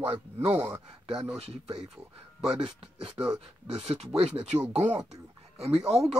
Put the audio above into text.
Wife knowing that I know she's faithful. But it's the situation that you're going through. And we all go.